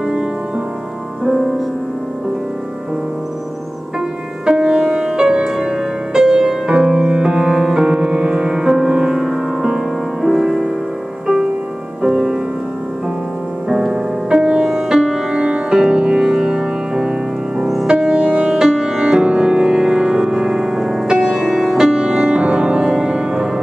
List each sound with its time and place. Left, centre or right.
0.0 s music: centre
1.2 s music: centre
4.5 s music: centre
12.0 s music: centre
13.7 s music: centre
14.7 s music: centre